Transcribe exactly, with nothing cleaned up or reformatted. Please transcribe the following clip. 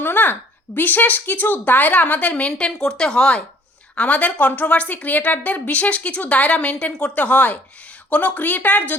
না বিশেষ কিছু দায়রা আমাদের মেনটেন করতে হয়। আমাদের কন্ট্রোভার্সি ক্রিয়েটারদের বিশেষ কিছু দায়রা মেনটেন করতে হয়। কোনো ক্রিয়েটার যদি